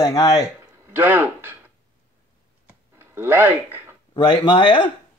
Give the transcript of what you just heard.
I don't like. Right, Maya?